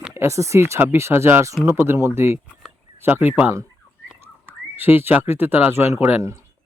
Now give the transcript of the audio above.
SSC 26,000 শূন্যপদের মধ্যে চাকরি পান। সেই চাকরিতে তারা জয়েন করেন।